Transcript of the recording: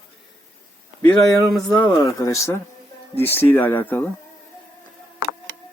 Bir ayarımız daha var arkadaşlar. Dişliyle alakalı.